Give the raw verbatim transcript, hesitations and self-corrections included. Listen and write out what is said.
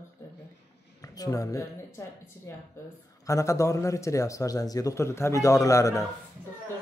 Doktorda. Tushunarli. Dorilarni ichar- ichiryapmiz. Qanaqa dorilar ichiryapsiz farzandingizga doktorni tabiiy dorilaridan? Doktor.